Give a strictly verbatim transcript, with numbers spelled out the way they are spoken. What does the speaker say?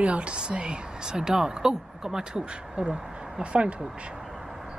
Really hard to see. It's so dark. Oh, I've got my torch. Hold on. My phone torch.